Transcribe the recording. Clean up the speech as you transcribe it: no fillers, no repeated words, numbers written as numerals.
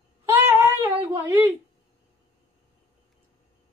Hay algo ahí.